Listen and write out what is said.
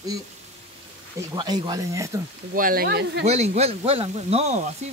Y igual en esto. Igual en esto. Huelen, huelen, huelan, huelan. No, así.